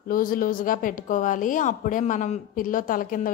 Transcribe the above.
Loose లూజుగా పెట్టుకోవాలి. అప్పుడే మనం పిల్లో తల కింద.